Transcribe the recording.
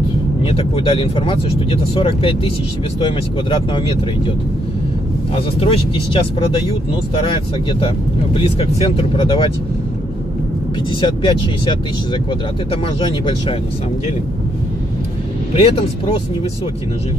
Мне такую дали информацию, что где-то 45 тысяч себестоимость квадратного метра идет. А застройщики сейчас продают, но стараются где-то близко к центру продавать 55-60 тысяч за квадрат. Это маржа небольшая на самом деле. При этом спрос невысокий на жилье.